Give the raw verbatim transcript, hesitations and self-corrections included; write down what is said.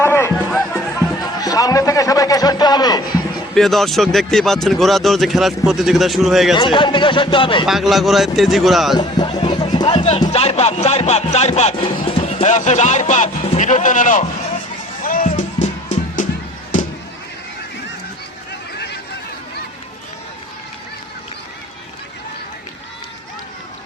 হবে, সামনে থেকে সবাইকে সরতে হবে। প্রিয় দর্শক, দেখতেই পাচ্ছেন ঘোড়া দৌড় যে খেলার প্রতিযোগিতা শুরু হয়ে গেছে। এইখান থেকে সরতে হবে। পাগলা ঘোড়ায় তেজি ঘোড়া। চার পাক, চার পাক, চার পাক, চার পাক। ভিডিওটা নেন।